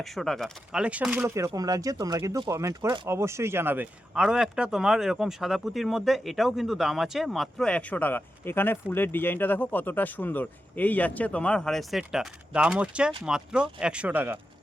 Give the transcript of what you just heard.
100 টাকা। কালেকশানগুলো কীরকম লাগছে তোমরা কিন্তু কমেন্ট করে অবশ্যই জানাবে। আরও একটা তোমার এরকম সাদা পুঁতির মধ্যে, এটাও কিন্তু দাম আছে মাত্র 100 টাকা। এখানে ফুলের ডিজাইনটা দেখো কতটা সুন্দর। এই যাচ্ছে তোমার হারের সেটটা, দাম হচ্ছে মাত্র 100 টাকা।